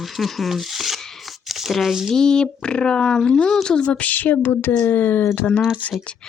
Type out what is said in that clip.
Траві правильно. Ну, тут вообще буде 12.